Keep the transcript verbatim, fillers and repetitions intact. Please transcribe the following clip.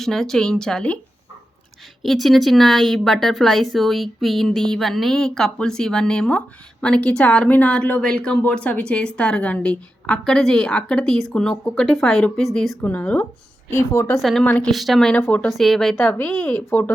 చేయించాలి. ఈ చిన్న చిన్న ఈ బటర్ఫ్లైస్, ఈ క్వీన్ది, ఇవన్నీ కపుల్స్, ఇవన్నీ ఏమో మనకి చార్మినార్లో welcome boards అవి చేస్తారు కండి, అక్కడ చే అక్కడ తీసుకున్న ఒక్కొక్కటి ఫైవ్ రూపీస్ తీసుకున్నారు. ఈ ఫొటోస్ అన్నీ మనకి ఇష్టమైన ఫొటోస్ ఏవైతే అవి ఫొటోస్.